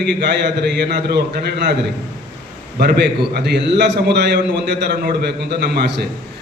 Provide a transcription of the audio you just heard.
ಗಾಯ ಆದರೆ, ಏನಾದರೂ ಕನ್ನಡನಾದರೆ ಬರಬೇಕು. ಅದು ಎಲ್ಲ ಸಮುದಾಯವನ್ನು ಒಂದೇ ಥರ ನೋಡಬೇಕು ಅಂತ ನಮ್ಮ ಆಸೆ.